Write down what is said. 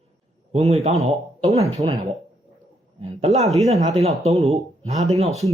ဝင်ငွေကောင်းတော့သုံးနိုင်ဖြုန်းနိုင်တာပေါ့။တစ်လ45သိန်းလောက်သုံးလို့5သိန်းလောက်စု။